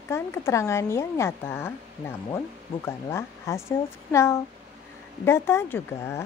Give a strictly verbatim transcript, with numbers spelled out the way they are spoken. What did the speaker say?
Keterangan yang nyata, namun bukanlah hasil final. Data juga.